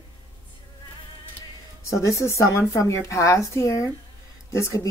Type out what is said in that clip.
So this is someone from your past here. This could be